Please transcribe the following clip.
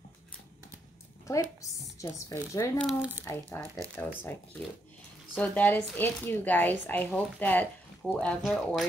Clips just for journals. I thought that those are cute. So that is it, you guys. I hope that whoever ordered